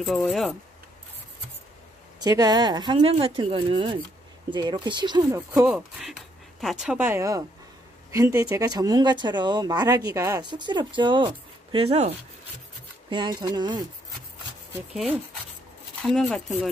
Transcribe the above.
즐거워요. 제가 학명 같은 거는 이제 이렇게 심어 놓고 다 쳐봐요. 근데 제가 전문가처럼 말하기가 쑥스럽죠. 그래서 그냥 저는 이렇게 학명 같은 거는.